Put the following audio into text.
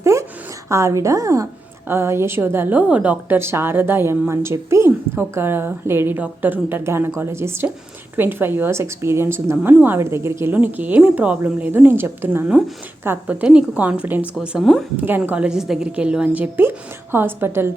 ఆవిడ యశోదాలో డాక్టర్ శారదా ఎం అని చెప్పి ఒక లేడీ డాక్టర్ ఉంటారు, gynaecologist, 25 years experience ఉందమ్మా, నువ్వు ఆవిడ దగ్గరికి వెళ్ళు, నీకు ఏమీ ప్రాబ్లం లేదు, నేను చెప్తున్నాను, కాకపోతే నీకు కాన్ఫిడెన్స్ కోసము గైనకాలజిస్ట్ దగ్గరికి వెళ్ళు అని చెప్పి హాస్పిటల్.